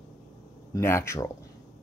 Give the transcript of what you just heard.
Natural.